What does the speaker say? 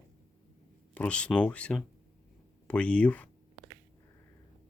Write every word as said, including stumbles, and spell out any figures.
Проснувся, поїв.